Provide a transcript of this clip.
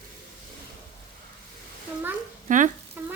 น้ำมัน ฮะ น้ำมั